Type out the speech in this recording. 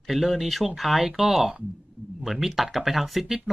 Trailer นี้ช่วงท้ายก็ เหมือนมีตัดกลับไปทางซิดนิดห